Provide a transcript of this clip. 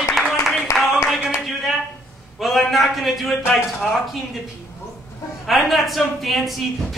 Be wondering, how am I going to do that? Well, I'm not going to do it by talking to people. I'm not some fancy